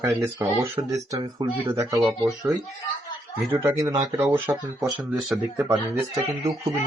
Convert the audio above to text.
Less করা। অবশ্যই ড্রেসটা আমি ফুল ভিডিও দেখাবো। অবশ্যই ভিডিওটা কিন্তু না কেটে অবশ্যই আপনার পছন্দের ড্রেসটা দেখতে পারেন। ড্রেসটা কিন্তু খুবই।